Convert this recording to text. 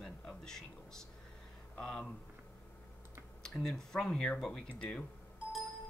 Of the shingles. And then from here, what we could do